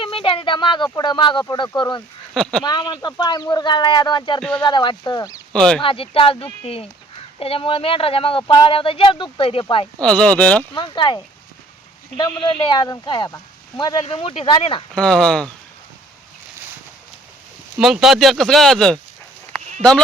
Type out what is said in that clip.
मिठ्याने त्या माग पुढं माग पुढं करून मामाचा पाय मुरगाळला या 2-4 दिवस झाला वाटतं. होय. माझी टाच दुखती, त्याच्यामुळे मेंढराच्या मागं पळाल्या तर जास्त दुखतंय ते पाय. असं होतंय ना? मग काय, दमलो लय अजून काय, आता मजल बी मोठी झाली ना. हा हा मग तात्या कसं काय आज दमला?